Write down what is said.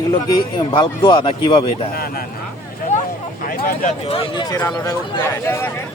এগুলো কি বাল্ব দেওয়া না কিভাবে এটা? না না না, এটা ফাইবার জাতীয়, ওই নিচের আলোটা উপরে আসে।